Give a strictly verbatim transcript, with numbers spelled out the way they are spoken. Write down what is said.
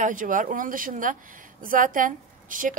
Var. Onun dışında zaten çiçek